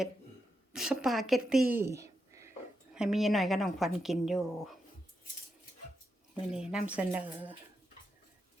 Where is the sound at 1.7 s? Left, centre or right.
Centre.